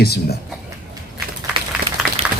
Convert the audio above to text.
있습니다.